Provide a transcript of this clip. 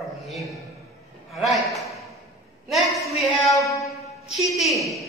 From him. Alright. Next, we have cheating.